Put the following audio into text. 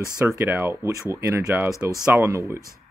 circuit out, which will energize those solenoids.